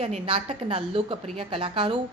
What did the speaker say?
અને નાટકના લોકપ્રિય કલાકારો.